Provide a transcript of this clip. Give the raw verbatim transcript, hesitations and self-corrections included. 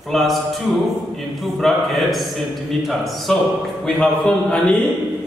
Plus two into brackets centimeters. So we have formed an